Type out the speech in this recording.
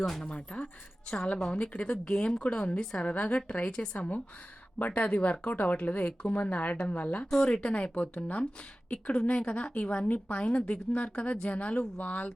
అన్నమాట. చాలా బాగుంది. ఇక్కడ ఏదో గేమ్ కూడా ఉంది. సరదాగా ట్రై చేసాము. బట్ అది వర్కౌట్ అవ్వట్లేదు ఎక్కువ మంది ఆడడం వల్ల. సో రిటర్న్ అయిపోతున్నాం. ఇక్కడ ఉన్నాయి కదా ఇవన్నీ, పైన దిగుతున్నారు కదా జనాలు, వాళ్ళ.